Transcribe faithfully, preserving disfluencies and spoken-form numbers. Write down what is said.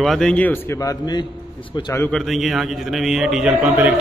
करवा देंगे, उसके बाद में इसको चालू कर देंगे। यहाँ के जितने भी हैं diesel pump, electric.